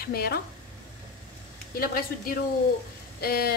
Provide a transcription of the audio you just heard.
حميره. الا بغيتو ديروا.